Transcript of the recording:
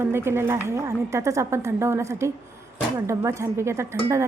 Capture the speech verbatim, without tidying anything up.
बंद केलेला आहे आणि त्यातच आपण थंड होण्यासाठी डब्बा छानपैकी आता थंड झाला.